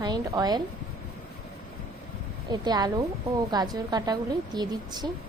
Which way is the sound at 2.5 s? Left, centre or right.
Centre.